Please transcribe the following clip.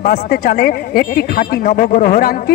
বাঁচতে চালে একটি খাঁটি নবগ্রহ আংটি।